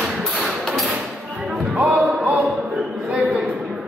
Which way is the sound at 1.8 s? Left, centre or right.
Right.